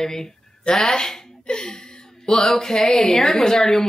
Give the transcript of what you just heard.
Baby. Well, okay. And Aaron was already almost.